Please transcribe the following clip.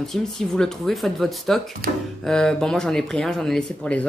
Si vous le trouvez, faites votre stock. Bon, moi j'en ai pris un, j'en ai laissé pour les autres.